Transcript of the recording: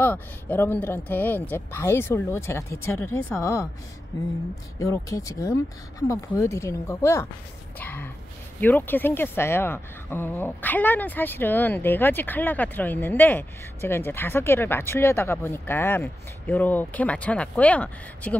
여러분들한테 이제 바이솔로 제가 대처를 해서 요렇게 지금 한번 보여드리는 거고요. 자, 요렇게 생겼어요. 칼라는 사실은 4가지 칼라가 들어있는데 제가 이제 5개를 맞추려다가 보니까 요렇게 맞춰놨고요. 지금.